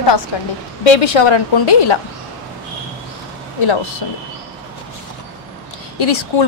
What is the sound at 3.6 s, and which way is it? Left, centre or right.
Speech, left.